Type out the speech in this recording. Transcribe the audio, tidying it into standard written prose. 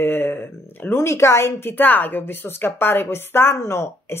L'unica entità che ho visto scappare quest'anno è